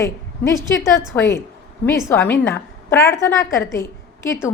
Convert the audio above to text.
निश्चितच होईल. मी स्वामींना प्रार्थना करते की.